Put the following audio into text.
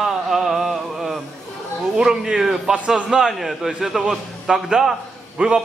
уровне подсознания. То есть это вот тогда вы.